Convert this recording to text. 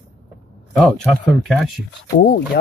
Oh, chocolate covered cashews. Ooh, yum.